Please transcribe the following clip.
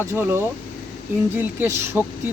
হলো ইঞ্জিলকে শক্তি।